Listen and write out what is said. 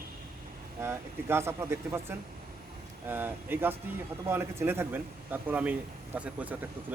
একটি গাছ আপনারা দেখতে পাচ্ছেন। এই গাছটি হয়তোবা অনেকে চিনে থাকবেন, তারপর আমি গাছের পরিচয়টা একটু তুলে।